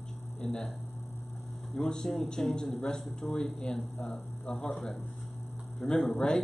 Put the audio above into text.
in that. You won't see any change in the respiratory and heart rate. Remember, rate.